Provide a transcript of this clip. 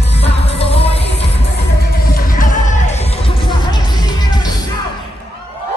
Put your hands in the air and shout!